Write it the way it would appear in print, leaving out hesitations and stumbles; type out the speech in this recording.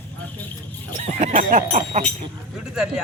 துட்டு தரலையா?